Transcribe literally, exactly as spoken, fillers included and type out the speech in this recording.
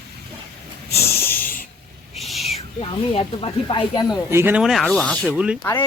আমি এত পাখি পাই কেন? এখানে মনে হয় আরো আছে বলি। আরে।